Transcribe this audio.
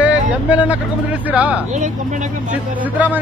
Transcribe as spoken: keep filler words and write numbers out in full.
M L ಎನ ಕರ್ಕೊಂಡ್ ಇಳಿಸ್ತೀರಾ? ಸಿದ್ದರಾಮಯ್ಯ.